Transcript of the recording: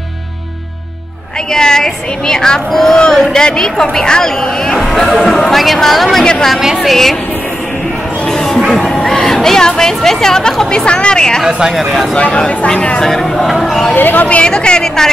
Hai guys, ini aku udah di Kopi Ali. Makin malam makin rame sih. Iya, apa yang spesial? Apa kopi sangar ya? Sangar ya, sangar. Mini, sangar mini. Oh, jadi kopinya itu kayak ditarik.